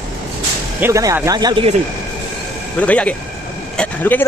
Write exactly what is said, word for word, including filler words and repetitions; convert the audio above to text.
ये रुक जाना यार, यहाँ यहाँ रुकेगी वैसे भी, वो तो गई आगे रुकेगी।